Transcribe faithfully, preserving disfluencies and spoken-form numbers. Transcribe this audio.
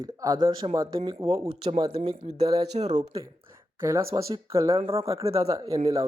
आदर्श माध्यमिक व उच्च माध्यमिक विद्यालयाचे रोपटे कैलासवासी कल्याणराव काकडे दादा यांनी लावले.